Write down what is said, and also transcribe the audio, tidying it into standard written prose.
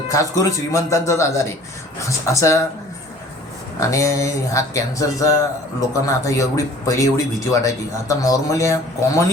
खास करून श्रीमंतांचाच आजार आहे असा. आणि हा कॅन्सरचा लोकांना आता एवढी पहिले एवढी भीती वाटायची, आता नॉर्मली कॉमन.